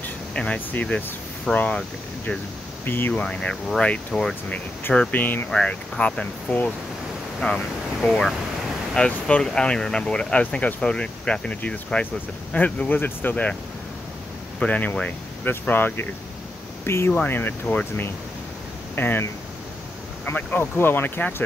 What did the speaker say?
And I see this frog just beeline it right towards me, chirping, like hopping full bore. I don't even remember what I think I was photographing a Jesus Christ lizard. The lizard's still there. But anyway, this frog is beelining it towards me, and I'm like, oh cool, I want to catch it.